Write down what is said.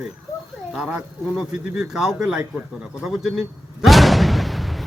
তারা কোনো পৃথিবীর কাউকে লাইক করতো না। কথা বলছেন নি?